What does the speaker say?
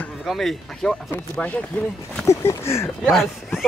Calma aí. Aqui, ó, a frente do barco é aqui, né? Viado.